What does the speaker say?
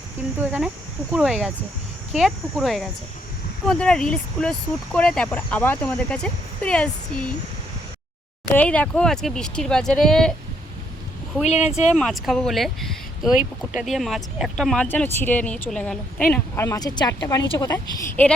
কিন্তু এখানে পুকুর হয়ে গেছে, ক্ষেত পুকুর হয়ে গেছে। বন্ধুরা রিলসগুলো শ্যুট করে তারপর আবার তোমাদের কাছে ফিরে আসছি। তো এই দেখো আজকে বৃষ্টির বাজারে হুইল এনেছে মাছ খাবো বলে। তো এই পুকুরটা দিয়ে মাছ, একটা মাছ যেন ছিঁড়ে নিয়ে চলে গেল, তাই না? আর মাছের চারটা বানিয়েছে কোথায়? এটা।